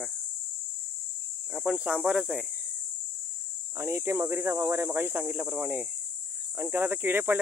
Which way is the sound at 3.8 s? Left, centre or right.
Right.